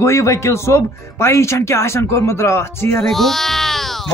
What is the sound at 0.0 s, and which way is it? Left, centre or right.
Speech, left.